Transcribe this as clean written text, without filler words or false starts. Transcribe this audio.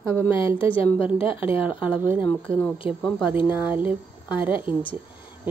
അപ്പോൾ മേലത്തെ ജമ്പറിന്റെ അളവ് നമുക്ക് നോക്കിയപ്പം 14.5 ഇഞ്ച്.